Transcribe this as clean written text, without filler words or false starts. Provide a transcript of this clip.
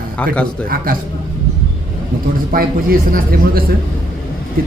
आकासतोय. आकासतो. मग थोडंसं पाईपची व्यसन असल्यामुळे कसं ते.